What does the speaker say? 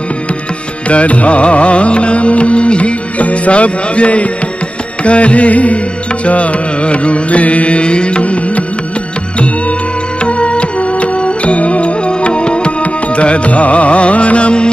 दधानं हि सव्ये करे चारुवेणु। दधानं।